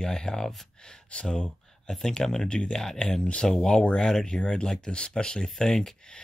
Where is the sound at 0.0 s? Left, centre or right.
Left.